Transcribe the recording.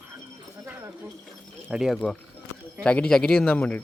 അടിയാക്കുവോ? ചകിരി ചകിരി തിന്നാൻ വേണ്ടിട്ട്.